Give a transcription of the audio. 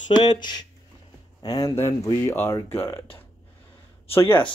Switch, and then we are good. So yes,